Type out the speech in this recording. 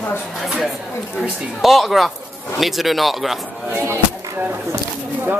Autograph. Need to do an autograph.